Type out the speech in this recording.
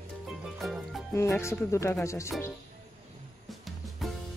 একসাথে দুটো গাছ আছে।